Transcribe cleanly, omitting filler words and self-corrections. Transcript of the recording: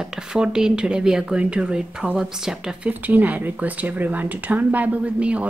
Chapter 14. Today we are going to read Proverbs chapter 15. I request everyone to turn Bible with me. All.